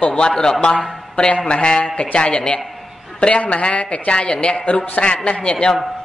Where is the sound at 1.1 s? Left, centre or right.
Left.